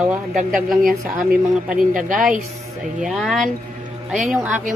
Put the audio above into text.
Dagdag lang yan sa aming mga paninda, guys. Ayan. Ayan yung aking